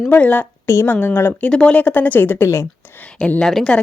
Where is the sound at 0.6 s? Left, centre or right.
Left.